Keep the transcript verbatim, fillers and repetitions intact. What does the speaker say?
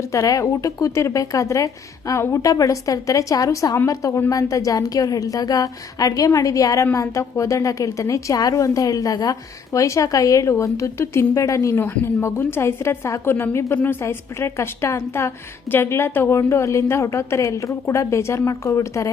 ಇರ್ತಾರೆ. ಊಟಕ್ಕೆ ಕೂತಿರ್ಬೇಕಾದ್ರೆ ಊಟ ಬಡಿಸ್ತಾ ಇರ್ತಾರೆ. ಚಾರು ಸಾಂಬಾರು ತೊಗೊಂಡ್ಬಾ ಅಂತ ಜಾನಕಿ ಅವ್ರು ಹೇಳಿದಾಗ, ಅಡುಗೆ ಮಾಡಿದ ಯಾರಮ್ಮ ಅಂತ ಕೋದಂಡ ಕೇಳ್ತಾನೆ. ಚಾರು ಅಂತ ಹೇಳಿದಾಗ, ವೈಶಾಖ ಹೇಳು, ಒಂದು ತುತ್ತು ತಿನ್ಬೇಡ ನೀನು, ನನ್ನ ಮಗುನ ಸಾಯಿಸಿರೋದು ಸಾಕು, ನಮ್ಮಿಬ್ಬರನ್ನೂ ಸಾಯಿಸ್ಬಿಟ್ರೆ ಕಷ್ಟ ಅಂತ ಜಗಳ ತಗೊಂಡು ಅಲ್ಲಿಂದ ಹೊಟ್ಟೋಗ್ತಾರೆ. ಎಲ್ಲರೂ ಕೂಡ ಬೇಜಾರು ಮಾಡ್ಕೊಬಿಡ್ತಾರೆ.